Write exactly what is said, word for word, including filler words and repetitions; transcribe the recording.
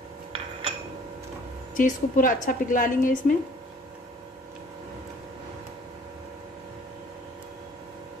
चीज़ को पूरा अच्छा पिघला लेंगे इसमें।